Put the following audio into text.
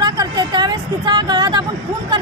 करते त्यावेळेस तिचा गळा दाबून खून.